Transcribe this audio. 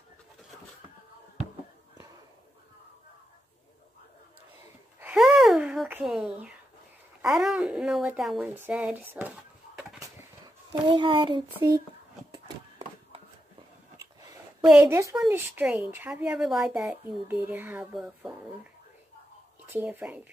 Okay. I don't know what that one said, so. Play hide and seek. Wait, this one is strange. Have you ever lied that you didn't have a phone to your friend?